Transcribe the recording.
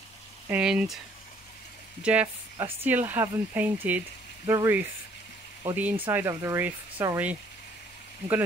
And Jeff, I still haven't painted the roof, or the inside of the roof, sorry. I'm gonna